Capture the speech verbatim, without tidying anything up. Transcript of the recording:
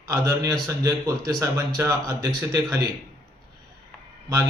आदरणीय संजय कोलते साहेबांच्या अध्यक्षतेखाली मागील.